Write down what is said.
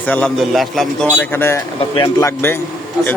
আলহামদুলিল্লাহ। আসলাম তোমার এখানে একটা প্যান্ট লাগবে।